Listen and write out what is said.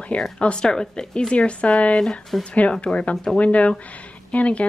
Here, I'll start with the easier side since we don't have to worry about the window. And again,